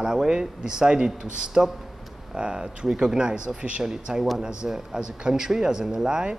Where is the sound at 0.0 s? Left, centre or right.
Centre.